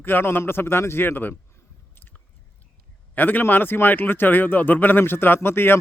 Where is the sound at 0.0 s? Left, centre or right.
Left.